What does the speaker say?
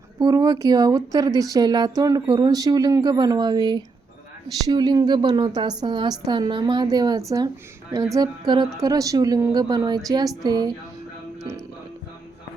पूर्व किंवा उत्तर दिशेला तोंड करून शिवलिंग बनवावे. शिवलिंग बनवत असताना महादेवाचा जप करत करत शिवलिंग बनवायचे असते.